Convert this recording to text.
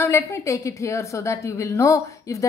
Now let me take it here so that you will know if the